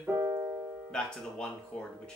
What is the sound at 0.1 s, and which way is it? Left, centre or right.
Music, right.